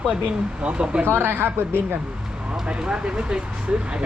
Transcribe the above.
เปิดบิล อ๋อเปิดบิล ขอราคาเปิดบิลกัน อ๋อหมายถึงว่ายังไม่เคยซื้อขาย